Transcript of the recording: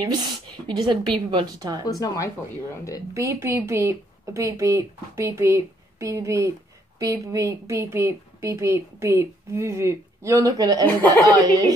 You just said beep a bunch of times. Well, it's not my fault you ruined it. Beep, beep, beep, beep, beep, beep, beep, beep, beep, beep, beep, beep, beep, beep, beep, beep, beep, beep. You're not going to edit that, are you?